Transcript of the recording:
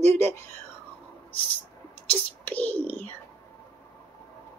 Do that. Just be.